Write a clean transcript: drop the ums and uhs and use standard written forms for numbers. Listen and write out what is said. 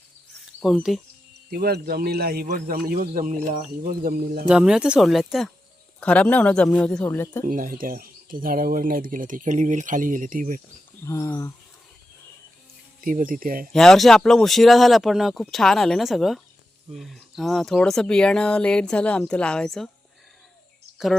कोणती? ती बघ जमिनीला, ही बघ जमिनी, ही बघ जमिनीला, ही बघ जमिनीला. जमिनीवरती सोडल्यात त्या, खराब नाही होणार जमिनीवरती सोडल्यात तर? नाही, त्या त्या झाडावर नाहीत गेल्या, ते कली वेल खाली गेले, ती बघ. हां. ती बघ तिथे आहे. ह्या वर्षी आपलं उशिरा झाला, पण खूप छान आलं ना सगळं. हां, थोडंसं बियाणं लेट झालं आमचं लावायचं.